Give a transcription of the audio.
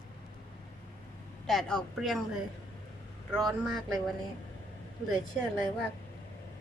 แดดออกเปรี้ยงเลย ร้อนมากเลยวันนี้ เหลือเชื่อเลยว่า